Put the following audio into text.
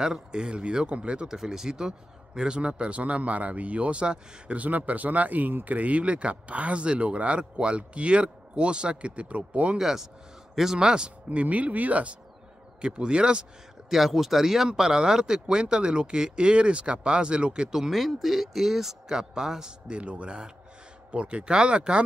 El video completo, te felicito. Eres una persona maravillosa, eres una persona increíble, capaz de lograr cualquier cosa que te propongas. Es más, ni mil vidas que pudieras te ajustarían para darte cuenta de lo que eres capaz, de lo que tu mente es capaz de lograr. Porque cada cambio